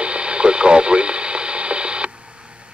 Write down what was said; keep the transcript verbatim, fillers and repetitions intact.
Quick call, please.